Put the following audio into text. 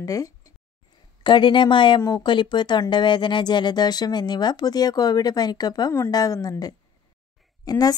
കഠിനമായ മൂക്കൊലിപ്പ്, തൊണ്ടവേദന, ജലദോഷം എന്നിവ പുതിയ കോവിഡ് പനിക്കൊപ്പം ഉണ്ടാകുന്നുണ്ട്. എന്നാൽ